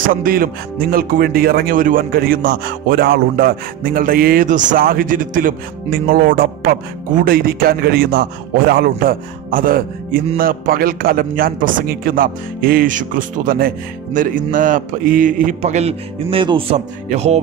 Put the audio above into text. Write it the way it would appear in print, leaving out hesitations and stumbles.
പ്രതിസന്ധിയിലും നിങ്ങൾക്ക് വേണ്ടി ഇറങ്ങി വരുവാൻ കഴിയുന്ന ഒരാളുണ്ട്. നിങ്ങളുടെ ഏത് സാഹചര്യത്തിലും നിങ്ങളോടൊപ്പം കൂടെ ഇരിക്കാൻ കഴിയുന്ന ഒരാളുണ്ട്. അത് ഇന്ന് പകൽക്കാലം ഞാൻ പ്രസംഗിക്കുന്ന യേശു ക്രിസ്തു തന്നെ. ഇന്ന് ഈ പകൽ, ഇന്നേ ദിവസം യഹോവ.